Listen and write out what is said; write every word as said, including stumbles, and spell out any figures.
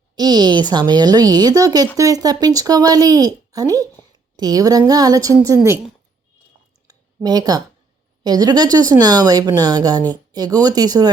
ఈ సమయంలో ఏదో ఎత్తు వేసి తప్పించుకోవాలి అని తీవ్రంగా ఆలోచించింది. మేక ఎదురుగా చూసిన వైపున కానీ ఎగువ తీసు.